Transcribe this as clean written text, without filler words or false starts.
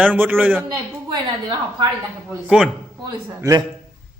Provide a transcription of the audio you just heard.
દારૂ બોટલ હોય તો. તમને પૂગવાય ના દેવા, હા, ફાડી નાખે પોલીસ. કોણ? પોલીસ. લે.